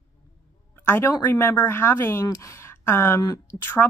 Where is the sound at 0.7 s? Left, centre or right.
Left.